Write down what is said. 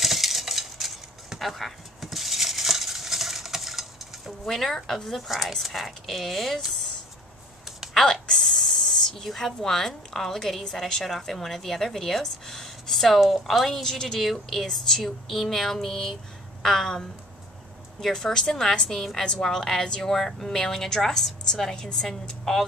Okay. The winner of the prize pack is Alex. You have won all the goodies that I showed off in one of the other videos. So all I need you to do is to email me your first and last name as well as your mailing address so that I can send all